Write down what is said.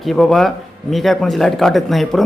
की बाबा मी काय कोणाची लाईट काटत नाही, परंतु.